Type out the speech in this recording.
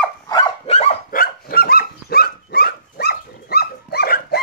(no speech)